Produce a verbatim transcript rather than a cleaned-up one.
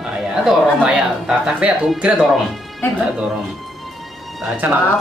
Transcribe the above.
Aya dorom aya tatak re tu kira dorom. Aya dorom. Acha na.